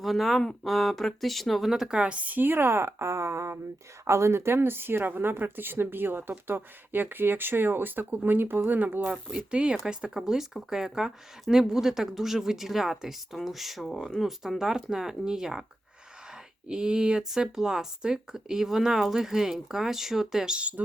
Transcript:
Вона практично, вона така сіра, але не темно-сіра, вона практично біла. Тобто, якщо я ось таку, мені повинна була йти якась така блискавка, яка не буде так дуже виділятись, тому що, ну, стандартна ніяк. І це пластик, і вона легенька, що теж дуже.